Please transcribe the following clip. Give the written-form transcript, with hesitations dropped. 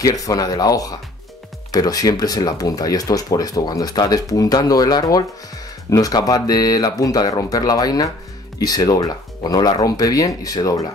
Zona de la hoja, pero siempre es en la punta, y esto es por esto: cuando está despuntando el árbol no es capaz de la punta de romper la vaina y se dobla, o no la rompe bien y se dobla.